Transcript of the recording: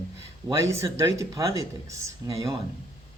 Why is it dirty politics ngayon?